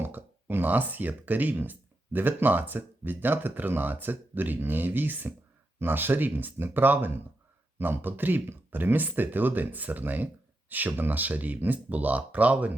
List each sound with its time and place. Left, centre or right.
0.0 s speech: right